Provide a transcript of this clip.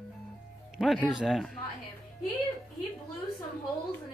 What? Who's that? Not him. He blew some holes in.